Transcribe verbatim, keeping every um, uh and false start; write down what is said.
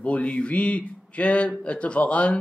بولیوی که اتفاقا.